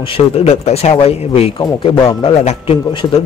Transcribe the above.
Sư tử đực. Tại sao vậy? Vì có một cái bờm, đó là đặc trưng của sư tử.